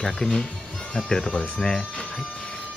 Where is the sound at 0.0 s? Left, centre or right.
Centre.